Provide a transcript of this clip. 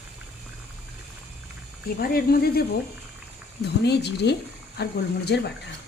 এবার এর মধ্যে দেব ধনে জিরে আর গোলমরিচের বাটা।